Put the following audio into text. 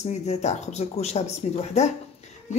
سميد تاع خبز الكوشة بسميد وحده.